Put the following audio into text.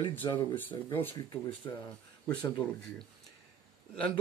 Realizzato questa, abbiamo scritto questa antologia.